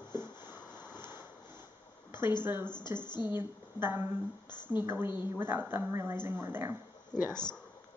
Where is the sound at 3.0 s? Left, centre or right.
Left.